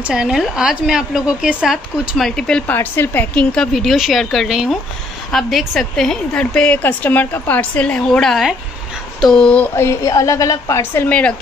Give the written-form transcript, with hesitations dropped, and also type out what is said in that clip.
Channel. आज मैं आप लोगों के साथ कुछ multiple parcel packing का वीडियो शेयर कर रही हूँ। आप देख सकते हैं इधर पे कस्टमर का पार्सल हो रहा है, तो अलग अलग पार्सल में रखे।